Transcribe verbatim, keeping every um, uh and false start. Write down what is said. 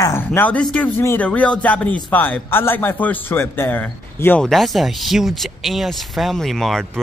Now this gives me the real Japanese vibe. I like my first trip there. Yo, that's a huge ass Family Mart, bro.